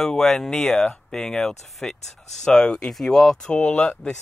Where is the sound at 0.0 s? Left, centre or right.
Centre.